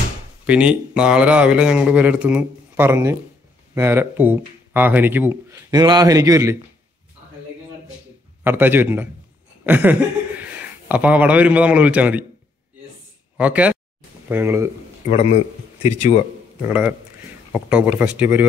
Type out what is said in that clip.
പിന്നെ നാളെ രാവിലെ ഞങ്ങൾ ഇവരെ അടുത്തുനിന്ന് പറഞ്ഞ് നേരെ പോവും, ആഹനിക്ക് പോവും. നിങ്ങൾ ആഹനിക്ക് വരില്ലേ? അടുത്ത ആഴ്ച വരണ്ട. അപ്പോൾ അവിടെ വരുമ്പോൾ നമ്മൾ വിളിച്ചാൽ മതി. ഓക്കെ. അപ്പോൾ ഞങ്ങൾ ഇവിടെ നിന്ന് തിരിച്ചു പോവാം. ഞങ്ങളുടെ ഒക്ടോബർ ഫസ്റ്റ് പരിപാടി.